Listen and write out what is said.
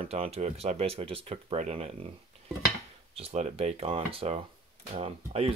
Onto it because I basically just cooked bread in it and just let it bake on. So I use